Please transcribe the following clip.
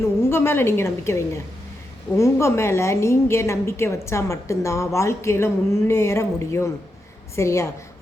உங்கள் மேலே நீங்கள் நம்பிக்கை வைங்க. உங்கள் மேலே நீங்கள் நம்பிக்கை வச்சா மட்டும்தான் வாழ்க்கையில் முன்னேற முடியும். சரியா?